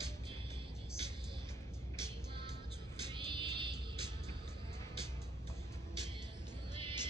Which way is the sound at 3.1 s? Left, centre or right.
Centre.